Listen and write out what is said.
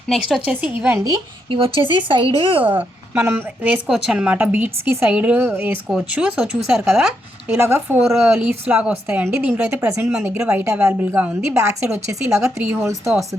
Next వచ్చేసి ఇవండి. ఇవి వచ్చేసి సైడ్ మనం వేసుకోవచ్చు అనమాట, బీట్స్కి సైడ్ వేసుకోవచ్చు. సో చూసారు కదా, ఇలాగా 4 లీవ్స్ లాగా వస్తాయండి. దీంట్లో అయితే ప్రజెంట్ మన దగ్గర వైట్ అవైలబుల్గా ఉంది. బ్యాక్ సైడ్ వచ్చేసి ఇలాగా 3 హోల్స్తో వస్తుంది.